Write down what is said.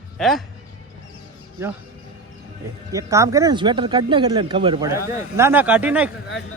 હે જો, એક કામ કરે ને, સ્વેટર કાઢી નાખ એટલે એને ખબર પડે. ના ના, કાઢી નાખ.